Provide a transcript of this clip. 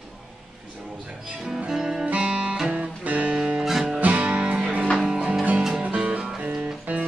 Because they're always out of tune.